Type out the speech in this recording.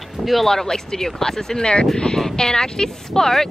Do a lot of like studio classes in there. And I actually Spark.